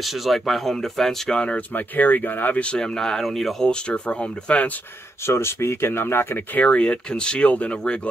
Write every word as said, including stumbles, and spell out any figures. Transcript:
This is like my home defense gun, or it's my carry gun. Obviously, I'm not, I don't need a holster for home defense, so to speak, and I'm not gonna carry it concealed in a rig.